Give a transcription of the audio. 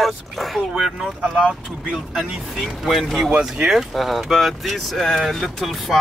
People were not allowed to build anything when he was here, but this little.